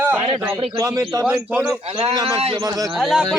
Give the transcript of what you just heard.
મારે ઢોકળી તો અમે ના મારશે. અલા.